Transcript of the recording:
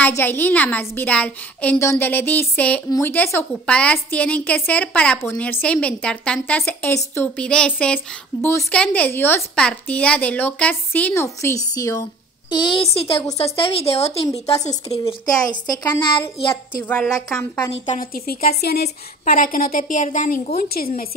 A Yailin la más viral, en donde le dice: muy desocupadas tienen que ser para ponerse a inventar tantas estupideces, buscan de Dios partida de locas sin oficio. Y si te gustó este video, te invito a suscribirte a este canal y activar la campanita notificaciones para que no te pierda ningún chismecito.